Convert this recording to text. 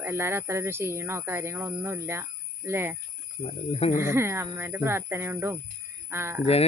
എല്ലാവരും അത്ര ഒരു ക്ഷീണോ കാര്യങ്ങളോ ഒന്നുമില്ല അല്ലേ? അമ്മേന്റെ പ്രാർത്ഥന കൊണ്ടും.